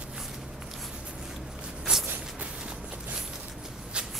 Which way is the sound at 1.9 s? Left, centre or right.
Right.